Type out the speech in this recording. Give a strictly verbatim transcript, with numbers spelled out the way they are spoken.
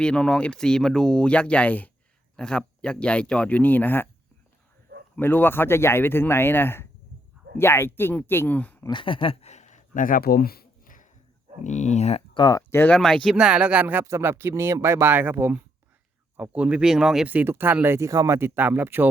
พี่น้องๆ FC มาดูยักษ์ใหญ่นะครับ ยักษ์ใหญ่จอดอยู่นี่นะฮะ ไม่รู้ว่าเขาจะใหญ่ไปถึงไหนนะ ใหญ่จริงๆ นะครับผม นี่ฮะ ก็เจอกันใหม่คลิปหน้าแล้วกันครับสำหรับคลิปนี้ bye bye ครับผม ขอบคุณพี่ๆน้อง FC ทุกท่านเลยที่เข้ามาติดตามรับชม